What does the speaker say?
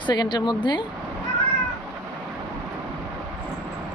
সেকেন্ডের মধ্যে।